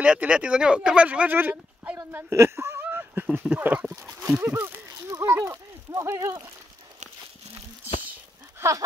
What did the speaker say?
Leti, leti za njo, kar vrži, vrži, vrži. Iron Man. Mojo, mojo.